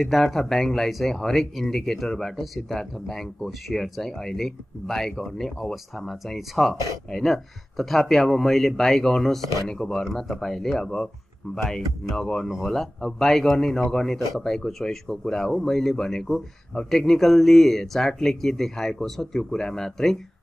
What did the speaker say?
सिद्धार्थ ब्याङ्कलाई चाहिँ हरेक इन्डिकेटरबाट सिद्धार्थ ब्याङ्कको सेयर चाहिँ अहिले बाई गर्ने अवस्थामा चाहिँ छ हैन। तथापि अब मैले बाई गर्नुहोस् भनेको भरमा तपाईले अब बाई नगर्नुहोला। अब बाई गर्ने नगर्ने त तपाईको चोइसको कुरा हो। मैले भनेको अब टेक्निकल्ली चार्टले के देखाएको छ त्यो कुरा मात्रै।